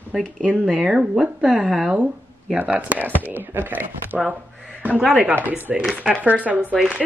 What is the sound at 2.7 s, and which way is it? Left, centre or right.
Speech, right.